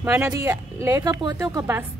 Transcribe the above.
మనది లేకపోతే ఒక బస్.